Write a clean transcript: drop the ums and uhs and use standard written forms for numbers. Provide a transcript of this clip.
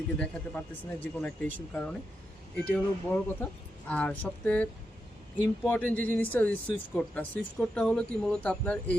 দেখাতে পারতেছি না যে কোনো একটা ইস্যুর কারণে। এটা হলো বড় কথা। আর সবচেয়ে ইম্পর্টেন্ট যে জিনিসটা, ওই সুইফট কোডটা। সুইফট কোডটা হলো কি, মূলত আপনার এই